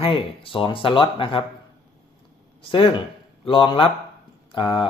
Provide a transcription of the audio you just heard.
ให้ 2 สล็อตนะครับ ซึ่งรองรับ